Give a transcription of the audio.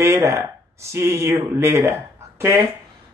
Later. See you later. Ok?